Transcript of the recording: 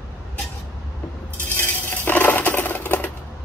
(no speech)